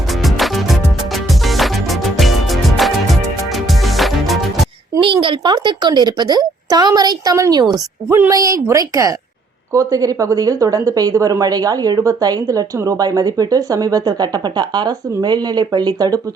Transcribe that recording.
நீங்கள் பார்த்துக் கொண்டிருப்பது தாமரை தமிழ் நியூஸ். உண்மையை உரைக்க. கோத்தகிரி பகுதியில் தொடர்ந்து பெய்து வரும் மழையால் 75 லட்சம் ரூபாய் மதிப்பீட்டில் சமீபத்தில் கட்டப்பட்ட அரசு மேல்நிலைப் பள்ளி தடுப்புச்